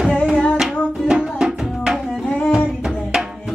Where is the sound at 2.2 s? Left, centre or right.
Left.